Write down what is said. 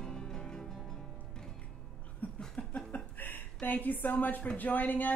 Thank you so much for joining us.